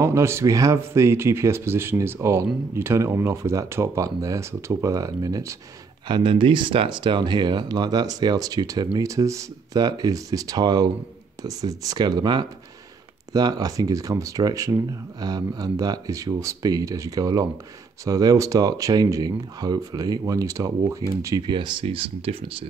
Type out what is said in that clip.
Notice we have the GPS position is on. You turn it on and off with that top button there, so we'll talk about that in a minute. And then these stats down here, like that's the altitude 10 meters. That is this tile, that's the scale of the map. That I think is compass direction, and that is your speed as you go along. So they'll start changing, hopefully, when you start walking and GPS sees some differences.